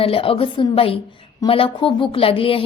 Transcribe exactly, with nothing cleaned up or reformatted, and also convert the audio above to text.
अगं सुनबाई, मला खूप भूक लागली आहे.